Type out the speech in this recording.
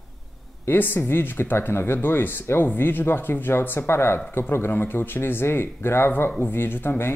Esse vídeo que está aqui na V2 é o vídeo do arquivo de áudio separado, porque o programa que eu utilizei grava o vídeo também.